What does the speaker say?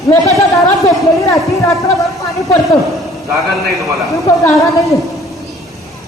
लोकांच्या दारात झोपलेली राहती, रात्रभर पाणी पडतं. जागा नाही तुम्हाला. बिलकुल जागा नाही.